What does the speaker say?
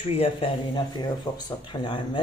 شوية فرينه فيها فوق سطح العمل.